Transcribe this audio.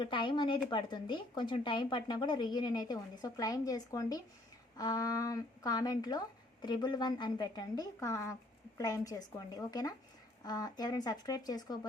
Time అనేది పడుతుంది, కొంచెం టైం పట్టినా కూడా రీయూనియన్ అయితే ఉంది. సో క్లైమ్ చేసుకోండి. కామెంట్లో 111 అని పెట్టండి, క్లైమ్ చేసుకోండి. ఓకేనా? ఎవరైనా సబ్స్క్రైబ్ చేసుకోకపోతే.